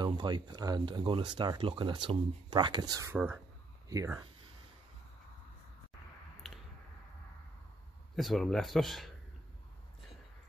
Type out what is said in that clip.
Downpipe, and I'm going to start looking at some brackets for here. This is what I'm left with.